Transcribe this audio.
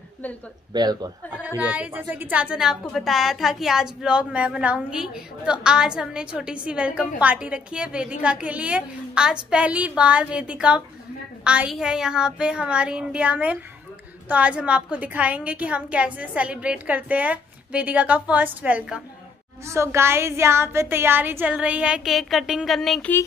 बिल्कुल बिल्कुल। Hello guys, जैसा कि चाचा ने आपको बताया था कि आज ब्लॉग मैं बनाऊंगी, तो आज हमने छोटी सी welcome party रखी है वेदिका के लिए। आज पहली बार वेदिका आई है यहाँ पे हमारी इंडिया में, तो आज हम आपको दिखाएंगे कि हम कैसे सेलिब्रेट करते हैं वेदिका का first welcome. So guys, यहाँ पे तैयारी चल रही है केक कटिंग करने की।